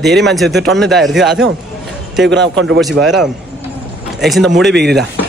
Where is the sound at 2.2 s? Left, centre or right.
Right.